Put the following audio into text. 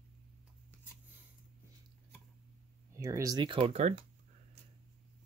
Here is the code card.